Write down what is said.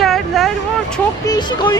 Yerler var. Çok değişik oyun.